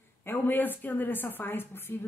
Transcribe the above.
É o mesmo que a Andressa faz pro filho.